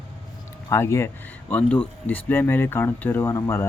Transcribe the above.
ಹಾಗೆ ಒಂದು ಡಿಸ್ಪ್ಲೇ ಮೇಲೆ ಕಾಣುತ್ತಿರುವ ನಮ್ಮ.